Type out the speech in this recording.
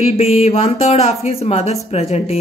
Will be 1/3 of his mother's present.